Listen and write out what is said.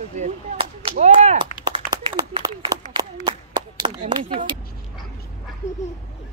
Boa! É muito difícil.